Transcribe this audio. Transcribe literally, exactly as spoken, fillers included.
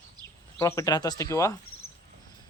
Profit राहत असतं किंवा.